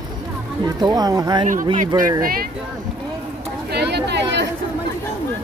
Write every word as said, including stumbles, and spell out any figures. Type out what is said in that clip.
Ito ang Han River. Tayo, tayo.